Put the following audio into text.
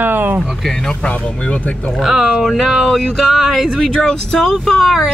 Okay, no problem. We will take the horse. Oh no, you guys, we drove so far.